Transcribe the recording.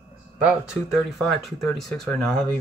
About 2:35, 2:36 right now. I haven't